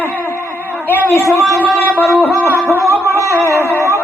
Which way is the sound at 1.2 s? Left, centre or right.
Right.